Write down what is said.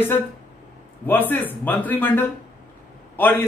परिषद वर्सेस मंत्रिमंडल, और ये।